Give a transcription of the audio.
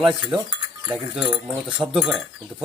ছিল, এটা কিন্তু মূলত শব্দ করে, কিন্তু।